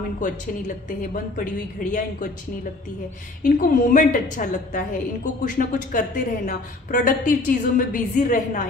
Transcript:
इनको अच्छे नहीं लगते हैं, बंद पड़ी हुई घड़ियाँ इनको अच्छी नहीं लगती है। इनको मूवमेंट अच्छा लगता है, इनको कुछ ना कुछ करते रहना, प्रोडक्टिव चीज़ों में बिजी रहना।